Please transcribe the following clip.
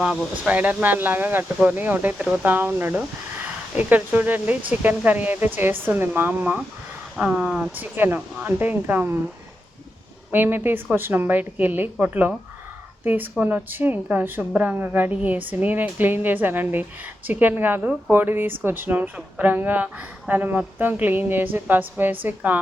బాబు spider man లాగా కట్టుకొని ఒకటే తిరుగుతూ ఉన్నాడు. ఇక్కడ చూడండి, చికెన్ కర్రీ అయితే చేస్తుంది మా అమ్మ. చికెన్ అంటే ఇంకా మేమే తీసుకొచ్చినాం బయటికి వెళ్ళి కొట్లో తీసుకొని వచ్చి ఇంకా శుభ్రంగా కడిగేసి నేనే క్లీన్ చేశానండి. చికెన్ కాదు, కోడి తీసుకొచ్చినాం. శుభ్రంగా దాన్ని మొత్తం క్లీన్ చేసి పసుపు వేసి.